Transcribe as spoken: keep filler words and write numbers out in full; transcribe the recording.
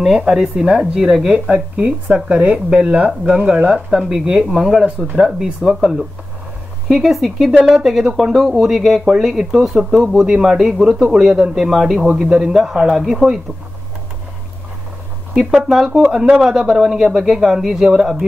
ಅರಿಸಿನ, ಜೀರಿಗೆ, ಅಕ್ಕಿ, ಸಕ್ಕರೆ, ಬೆಲ್ಲ, ಗಂಗಳ, ತಂಬಿಗೆ, ಮಂಗಳಸೂತ್ರ, ಬೀಸುವ ಕಲ್ಲು, ಹೀಗೆ ಸಿಕ್ಕಿದ್ದೆಲ್ಲ ತೆಗೆದುಕೊಂಡು ಊರಿಗೆ ಕೊಳ್ಳಿ ಇಟ್ಟು ಸುಟ್ಟು ಬೂದಿ ಮಾಡಿ ಗುರುತು ಉಳಿಯದಂತೆ ಮಾಡಿ ಹೋಗಿದ್ದರಿಂದ ಹಾಳಾಗಿ ಹೋಯಿತು. ಇಪ್ಪತ್ನಾಲ್ಕು. ಅಂದವಾದ ಬರವಣಿಗೆಯ ಬಗ್ಗೆ ಗಾಂಧೀಜಿಯವರ ಅಭಿ.